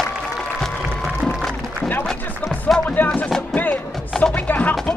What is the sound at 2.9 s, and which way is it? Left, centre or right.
Music, left.